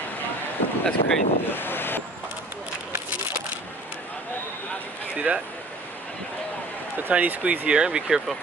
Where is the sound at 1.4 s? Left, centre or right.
Left.